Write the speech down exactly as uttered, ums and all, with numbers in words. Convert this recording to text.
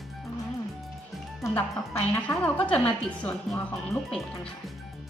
ลำดับต่อไปนะคะ เราก็จะมาติดส่วนหัวของลูกเป็ดกันค่ะ